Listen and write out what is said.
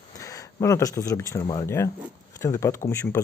Można też to zrobić normalnie. W tym wypadku musimy